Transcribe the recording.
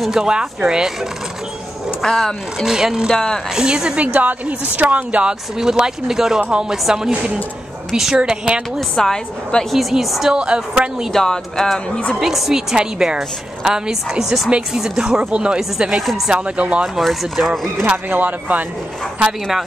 Go after it. And he is a big dog and he's a strong dog, so we would like him to go to a home with someone who can be sure to handle his size, but he's still a friendly dog. He's a big sweet teddy bear. He just makes these adorable noises that make him sound like a lawnmower. It's adorable. We've been having a lot of fun having him out.